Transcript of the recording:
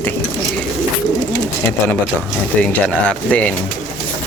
Ito ano ba to? Ito yung John Arden.